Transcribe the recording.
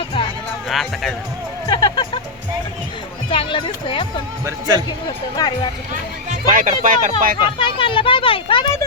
आता काय झालं? चांगला दिसतोय आपण. बरं, चल. होतं, भारी वाटलं. पाय काढ, पाय काढ, पाय काढ. पाय काढला. Bye bye bye bye.